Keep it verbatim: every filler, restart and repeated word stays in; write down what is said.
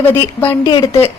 Revathi വണ്ടിയെടുത്ത്.